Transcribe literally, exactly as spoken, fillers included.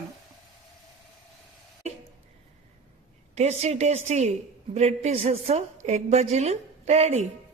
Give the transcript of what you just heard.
Tasty tasty bread పీసెస్తో egg బజ్జీలు ready.